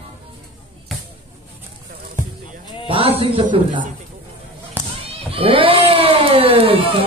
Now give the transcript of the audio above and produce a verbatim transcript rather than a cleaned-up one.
Passing sempurna. Oh.